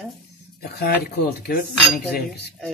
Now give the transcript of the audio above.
Bak harika oldu, gördün mü? Ne güzel gözüküyor.